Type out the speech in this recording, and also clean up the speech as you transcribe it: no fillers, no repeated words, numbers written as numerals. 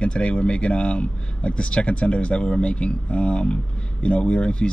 Today we're making like this chicken tenders that we were making. We were infusing.